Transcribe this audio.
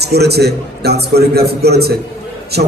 করেছে, dance choreography করেছে।